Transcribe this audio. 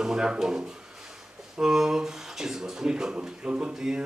Rămâne acolo. Ce să vă spun, nu-i plăcut. Plăcut e.